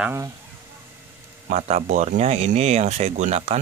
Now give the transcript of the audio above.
Mata bornya ini yang saya gunakan.